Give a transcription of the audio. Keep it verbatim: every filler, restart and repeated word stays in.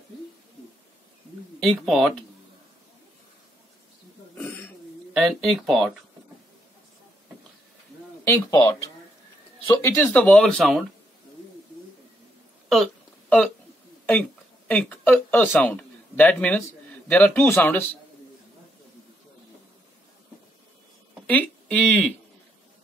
Ink pot and ink pot. Ink pot. So it is the vowel sound. A, a, ink, ink, a, a sound. That means there are two sounds. E, E.